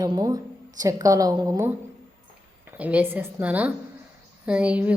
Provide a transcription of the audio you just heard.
చెక్క లవంగము వేసేస్తున్నాను. ఇవి.